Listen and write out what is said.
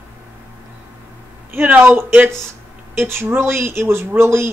You know, it was really